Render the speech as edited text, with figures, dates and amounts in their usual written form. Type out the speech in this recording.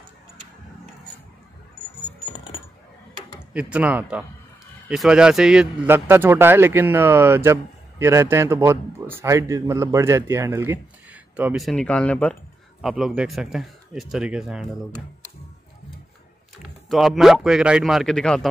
इतना आता। इस वजह से ये लगता छोटा है, लेकिन जब ये रहते हैं तो बहुत हाइट बढ़ जाती है हैंडल की। तो अब इसे निकालने पर आप लोग देख सकते हैं इस तरीके से हैंडल हो गया। तो अब मैं आपको एक राइड मार के दिखाता हूँ।